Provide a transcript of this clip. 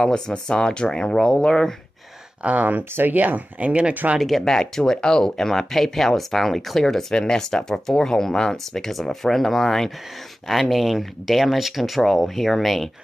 Rawlis massager and roller. So yeah, I'm going to try to get back to it. Oh, and my PayPal is finally cleared. It's been messed up for 4 whole months because of a friend of mine. I mean, damage control, hear me.